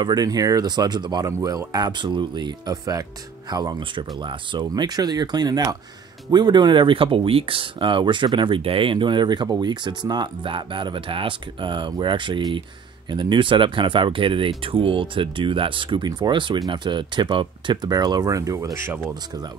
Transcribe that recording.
Covered in here, the sludge at the bottom will absolutely affect how long the stripper lasts. So make sure that you're cleaning out. We were doing it every couple weeks. We're stripping every day and doing it every couple weeks. It's not that bad of a task. We're actually, in the new setup, kind of fabricated a tool to do that scooping for us, so we didn't have to tip the barrel over and do it with a shovel, just because that